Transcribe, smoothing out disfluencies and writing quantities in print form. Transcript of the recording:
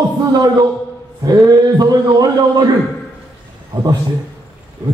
すなれど勢揃いの我らをなく、果たして。